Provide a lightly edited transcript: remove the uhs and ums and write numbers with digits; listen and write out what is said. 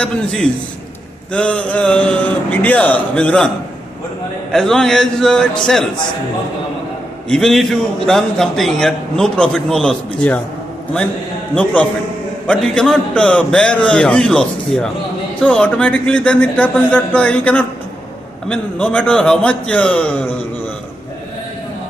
Happens is the media will run as long as it sells. Even if you run something at no profit, no loss basis. I mean, no profit. But you cannot bear huge losses. So automatically then it happens that you cannot, I mean, no matter how much.